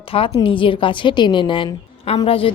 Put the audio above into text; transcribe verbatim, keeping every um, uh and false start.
অর্থাৎ নিজের কাছে টেনে নেন। আমরা যদি।